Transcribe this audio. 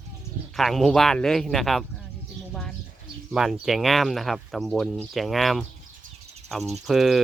ข้างหมู่บ้านเลยนะครับ อยู่ที่หมู่บ้าน บ้านแจงงามนะครับตำบลแจงงาม อำเภอ